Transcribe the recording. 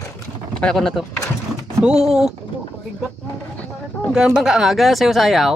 Kaya ko na to. Oo. Ang bangka nga, ga sayaw-sayaw.